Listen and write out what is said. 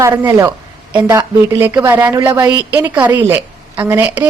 പറഞ്ഞല്ലോ, എന്താ വീട്ടിലേക്ക് വരാനുള്ള വഴി എനിക്കറിയില്ലേ? അങ്ങനെ.